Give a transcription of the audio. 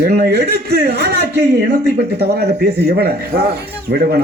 என்னை எடுத்து ஆளாக்கிய இனத்தை பற்றி தவறாக பேச எவன விடுவன.